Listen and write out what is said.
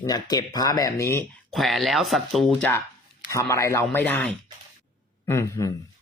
อย่าเก็บพระแบบนี้ แขวนแล้วศัตรูจะทำอะไรเราไม่ได้